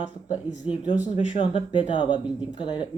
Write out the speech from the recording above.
Rahatlıkla izleyebiliyorsunuz ve şu anda bedava bildiğim kadarıyla.